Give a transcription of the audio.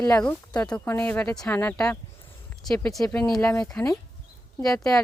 লাগুক। ততক্ষণে এবারে ছানাটা চেপে চেপে নিলাম এখানে, যাতে আর।